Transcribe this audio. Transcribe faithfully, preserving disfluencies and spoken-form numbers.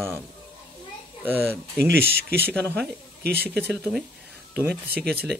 English কি শেখানো হয়? কি শিখেছিলে তুমি? তুমি শিখেছিলে।